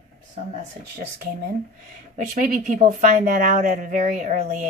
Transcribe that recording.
Some message just came in, which maybe people find that out at a very early